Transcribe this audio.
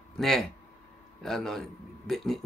ね。